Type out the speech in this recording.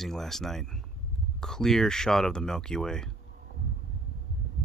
Last night. Clear shot of the Milky Way.